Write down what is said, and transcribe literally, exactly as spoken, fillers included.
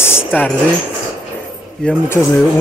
Tarde, ya muchos